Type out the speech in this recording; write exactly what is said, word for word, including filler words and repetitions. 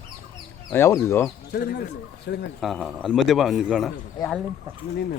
ಯಾವ್ದು? ಹಾಂ ಹಾಂ ಅಲ್ಲಿ ಮಧ್ಯೆ ಬಾ, ನಿಂತ್ಕೊಳ್ಳೋಣ.